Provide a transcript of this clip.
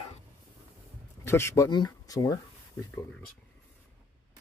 Touch button somewhere. Where's the door? There it is.